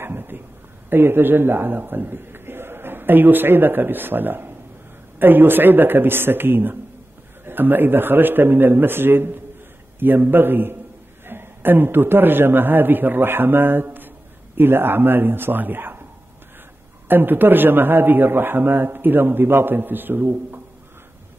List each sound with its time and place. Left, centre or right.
0.0 s a man's voice: right
17.1 s a man's voice: right